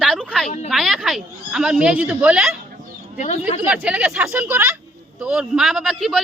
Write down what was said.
দারু খাই, গাঁজা খাই। আমার মেয়ে যদি বলে যে তুমি তোমার ছেলেকে শাসন করা, তো ওর মা বাবা কি বলে?